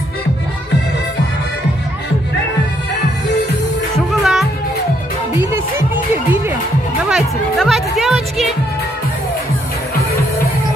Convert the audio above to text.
Шұғыла. Билесе, биле, биле. Давайте, давайте, девочки.